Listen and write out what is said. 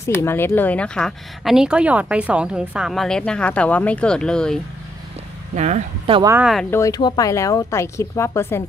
4 เมล็ดเลยนะคะ อันนี้ก็หยอดไป 2-3 เมล็ดนะคะ แต่ว่าไม่เกิดเลย นะ แต่ว่าโดยทั่วไปแล้วไต่คิดว่าเปอร์เซ็นต์